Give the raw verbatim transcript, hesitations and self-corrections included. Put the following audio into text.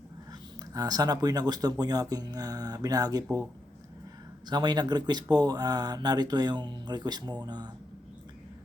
Uh, sana po yung nagustuhan po nyo aking uh, binahagi po. Sa may nag-request po, uh, narito yung request mo na.